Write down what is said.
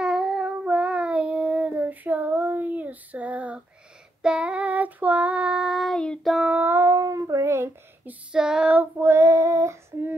Why you don't show yourself? That's why you don't bring yourself with.